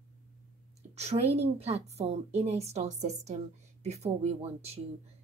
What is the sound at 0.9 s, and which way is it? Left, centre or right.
Speech, right.